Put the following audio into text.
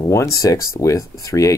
1/6 with 3/8.